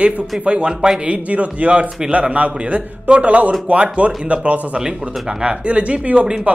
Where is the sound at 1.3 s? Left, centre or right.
Right.